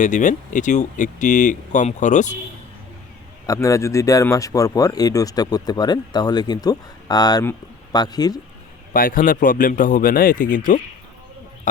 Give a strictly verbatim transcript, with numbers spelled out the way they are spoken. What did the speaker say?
দিবেন। এটিও একটি কম খরচ। আপনারা যদি দেড় মাস পর পর এই ডোজটা করতে পারেন তাহলে কিন্তু আর পাখির পায়খানার প্রবলেমটা হবে না, এতে কিন্তু।